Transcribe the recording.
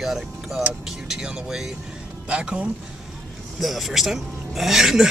Got a QT on the way back home the first time. And